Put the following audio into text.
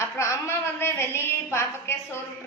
அப்புறம் அம்மா வந்து வெளியே பாப்பாக்கே சோறு.